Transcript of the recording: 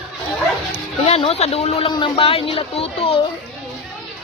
Ayan, oh, sa dulo lang ng bahay nila Tuto, oh.